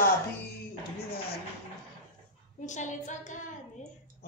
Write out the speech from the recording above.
Phi? Udume ngani? Ngihlala eTsakane.